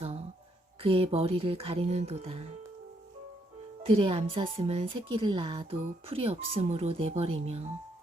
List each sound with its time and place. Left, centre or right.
0.8 s speech: right
3.8 s speech: right